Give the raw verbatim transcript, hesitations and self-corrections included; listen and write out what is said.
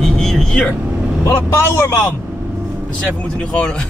Hier, hier, hier. Wat een power, man. Besef, we moeten nu gewoon...